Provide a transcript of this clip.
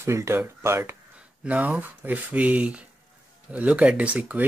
Filter part. Now if we look at this equation.